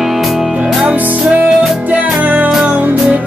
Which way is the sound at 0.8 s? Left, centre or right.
Right.